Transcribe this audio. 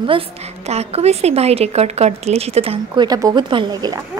ବାସ୍, ତାକୁ ବି ସେଇ ଭାଇ ରେକର୍ଡ଼ କରିଦେଲେ, ଯେହେତୁ ତାଙ୍କୁ ଏଇଟା ବହୁତ ଭଲ ଲାଗିଲା।